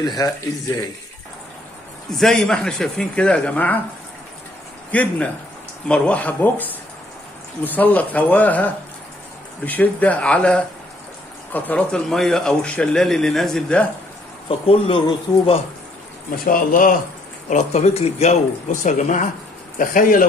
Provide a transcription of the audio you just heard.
إزاي. زي ما إحنا شايفين كده يا جماعة، جبنا مروحة بوكس وسلط هواها بشدة على قطرات المية أو الشلال اللي نازل ده، فكل الرطوبة ما شاء الله رطبت لي الجو. بصوا يا جماعة، تخيل.